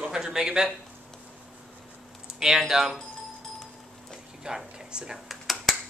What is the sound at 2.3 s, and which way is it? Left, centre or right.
Speech, centre.